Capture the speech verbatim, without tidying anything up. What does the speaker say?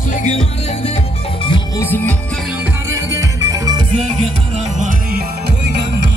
Yo o'zim yo'q ko'nglim qaridi, qizlarga qaramay qo'yganman.